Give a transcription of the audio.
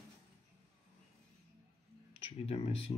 Չգիտեմ, էս։